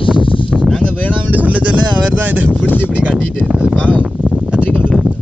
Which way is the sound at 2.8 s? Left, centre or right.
Right.